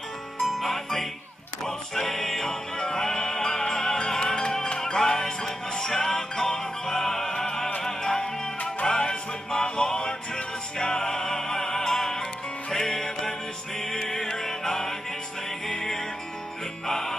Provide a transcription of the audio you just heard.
My feet won't stay on the ground. Rise with a shout, gonna fly. Rise with my Lord to the sky. Heaven is near and I can't stay here. Goodbye.